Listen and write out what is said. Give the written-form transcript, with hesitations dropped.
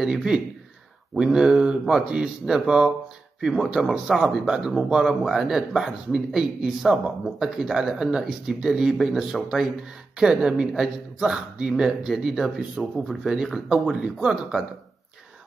المحترفين. وين ماتيس نفى في مؤتمر صحفي بعد المباراة معاناة محرز من أي إصابة، مؤكد على أن استبداله بين الشوطين كان من أجل ضخ دماء جديدة في صفوف الفريق الأول لكرة القدم.